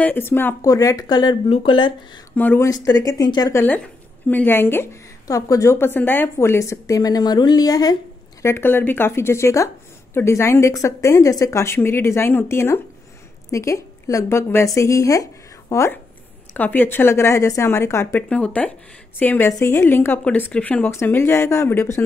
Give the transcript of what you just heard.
इसमें आपको red colour, blue colour, maroon, इस तरह के 3-4 कलर मिल जाएंगे। तो आपको जो पसंद आए आप वो ले सकते हैं। मैंने मरून लिया है, रेड कलर भी काफ़ी जचेगा। तो डिज़ाइन देख सकते हैं, जैसे कश्मीरी डिज़ाइन होती है ना, देखिए लगभग वैसे ही है और काफ़ी अच्छा लग रहा है, जैसे हमारे कारपेट में होता है सेम वैसे ही है। लिंक आपको डिस्क्रिप्शन बॉक्स में मिल जाएगा। वीडियो पसंद।